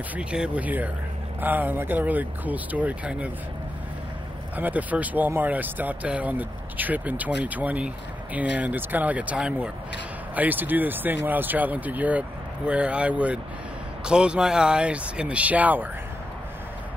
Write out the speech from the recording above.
Free cable here. I got a really cool story, kind of. I'm at the first Walmart I stopped at on the trip in 2020, and it's kind of like a time warp. I used to do this thing when I was traveling through Europe where I would close my eyes in the shower.